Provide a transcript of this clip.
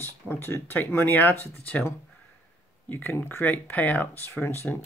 Want to take money out of the till, you can create payouts, for instance.